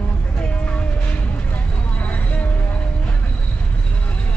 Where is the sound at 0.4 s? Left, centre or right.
Left.